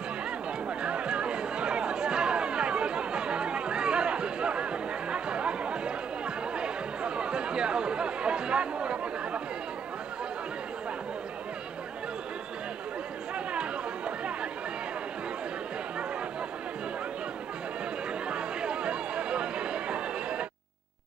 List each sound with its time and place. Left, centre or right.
0.7 s music: right
13.5 s chatter: right
18.3 s music: right